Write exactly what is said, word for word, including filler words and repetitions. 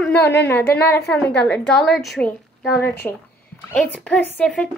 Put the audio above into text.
No, no, no. They're not at Family Dollar. Dollar Tree. Dollar Tree. It's Pacific.